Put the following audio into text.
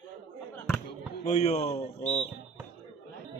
Oh iya. Oh.